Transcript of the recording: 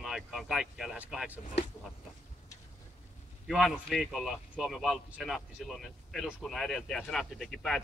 Aikaan kaikkiaan lähes 18 000. Juhannusviikolla Suomen senaatti, silloin eduskunnan edeltäjä senaatti teki päätöksen.